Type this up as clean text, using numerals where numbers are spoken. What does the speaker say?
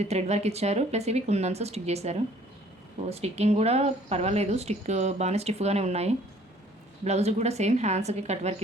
Thread work ఇచ్చారు, plus ఇవి కుందన్స్ stick చేశారు. సో స్టిక్కింగ్ కూడా పర్వాలేదు, స్టిక్ బాగానే స్టిఫ్గానే ఉన్నాయి. బ్లౌజ్ కూడా సేమ్ హ్యాండ్స్కి కట్ వర్క్.